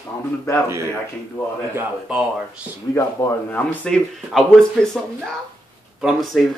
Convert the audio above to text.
I don't do the battle thing. I can't do all that. We got bars. We got bars, man. I'm gonna save. I would spit something now, but I'm gonna save it.